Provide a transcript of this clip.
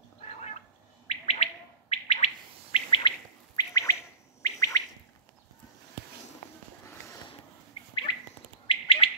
(no speech)